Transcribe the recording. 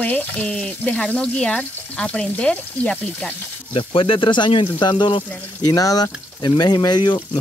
Fue dejarnos guiar, aprender y aplicar. Después de 3 años intentándolo y nada, en mes y medio nos